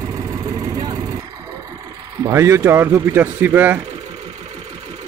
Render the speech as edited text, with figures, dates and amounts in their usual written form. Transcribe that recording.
भाई ये 485 पे।